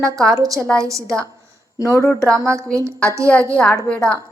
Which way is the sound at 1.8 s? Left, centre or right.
Left.